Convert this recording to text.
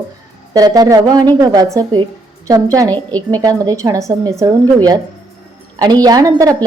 तर आता रवा आणि गव्हाचं पीठ चमच्याने एकमेकांमध्ये छान असं मिसळून घेऊयात आणि यानंतर आपल्याला.